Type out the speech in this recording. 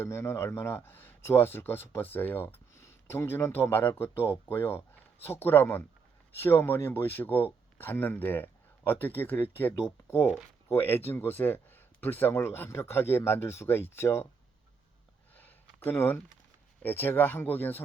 얼마나 좋았을까 싶었어요. 경주는 더 말할 것도 없고요. 석굴암은 시어머니 모시고 갔는데 어떻게 그렇게 높고 애진 곳에 불상을 완벽하게 만들 수가 있죠? 그는 제가 한국인.